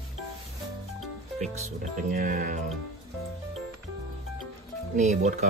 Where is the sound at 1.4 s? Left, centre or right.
Right.